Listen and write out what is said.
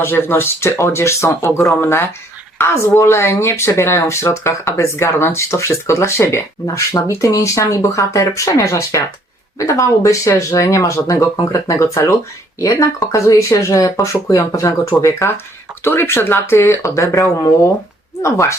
Żywność czy odzież są ogromne, a złole nie przebierają w środkach, aby zgarnąć to wszystko dla siebie. Nasz nabity mięśniami bohater przemierza świat. Wydawałoby się, że nie ma żadnego konkretnego celu, jednak okazuje się, że poszukuje on pewnego człowieka, który przed laty odebrał mu, no właśnie,